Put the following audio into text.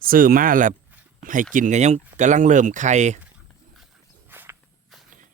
ซื้อมาแล้วให้กินก็ยังกำลังเริ่มไข่